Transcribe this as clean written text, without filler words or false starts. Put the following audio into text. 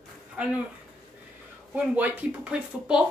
I know when white people play football.